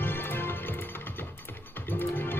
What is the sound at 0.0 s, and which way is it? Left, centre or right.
Music, left.